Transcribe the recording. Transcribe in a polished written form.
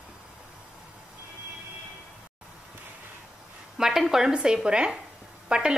Mutton குழம்பு செய்ய போகிறேன். பட்டை.